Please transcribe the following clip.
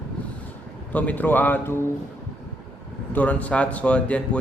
તો મિત્રો, આ હતું ધોરણ 7 સ્વ અધ્યયન.